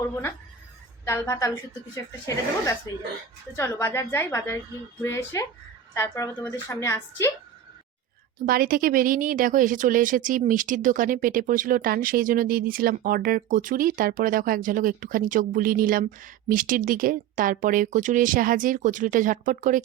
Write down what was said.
করবো না, ডাল ভাত আলু সেদ্ধ কিছু একটা সেরে দেবো, ব্যাস হয়ে যাবে। তো চলো বাজার যাই, বাজার গিয়ে ঘুরে এসে তারপর আবার তোমাদের সামনে আসছি। তো বাড়ি থেকে বেরিয়ে নিয়ে দেখো এসে চলে এসেছি মিষ্টির দোকানে। পেটে পড়েছিল টান, সেই জন্য দিয়ে দিয়েছিলাম অর্ডার কচুরি। তারপরে দেখো এক ঝলক একটুখানি চোখ বুলিয়ে নিলাম মিষ্টির দিকে। তারপরে কচুরি এসে হাজির, কচুরিটা ঝটপট করে।